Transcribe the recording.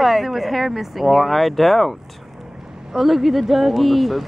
There was hair missing. Well, I don't. Oh, look at the doggy.